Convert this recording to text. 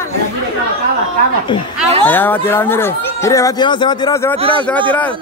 Allá va a tirar, mire. Mire, va a tirar, se va a tirar, se va a tirar, se va a tirar.